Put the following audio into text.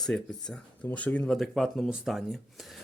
Сипеться, тому що він в адекватному стані.